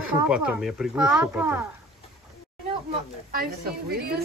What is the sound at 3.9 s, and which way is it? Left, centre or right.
Speech, right.